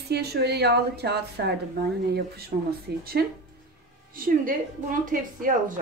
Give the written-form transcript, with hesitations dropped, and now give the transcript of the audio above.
Tepsiye şöyle yağlı kağıt serdim ben yine yapışmaması için. Şimdi bunu tepsiye alacağım.